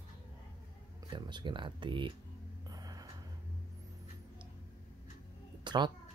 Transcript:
Kita masukin ati. Trot.